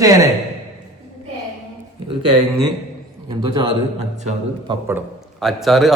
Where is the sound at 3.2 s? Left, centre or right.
Centre.